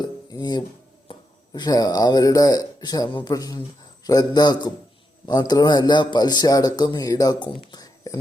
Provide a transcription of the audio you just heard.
ഇനി അവരുടെ ക്ഷേമ പെൻഷൻ റദ്ദാക്കും. മാത്രമല്ല, പലിശ അടക്കം ഈടാക്കും.